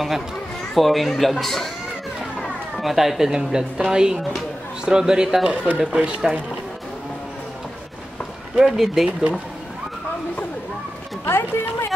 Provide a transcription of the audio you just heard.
Mga foreign vlogs. Mga title ng vlog. Trying strawberry taho for the first time. Where did they go? Ah, ito yung may